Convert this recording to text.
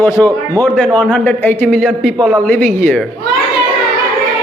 বসো। More than 180 million people are living here.